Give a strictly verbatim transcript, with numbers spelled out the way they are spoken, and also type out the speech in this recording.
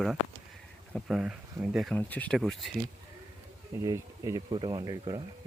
আপনার আমি দেখানোর চেষ্টা করছি। এই যে এই যে পুরোটা বাউন্ডারি করা।